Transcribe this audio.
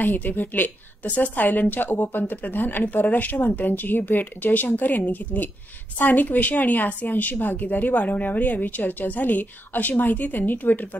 ते भेटले. तसंच थायलंडच्या उपपंतप्रधान आणि परराष्ट्र मंत्र्यांचीही भेट जयशंकर यांनी घेतली. स्थानिक विषय आणि आसियानशी भागीदारी वाढवण्यावर यावेळी चर्चा झाली, अशी माहिती त्यांनी ट्विटरवर.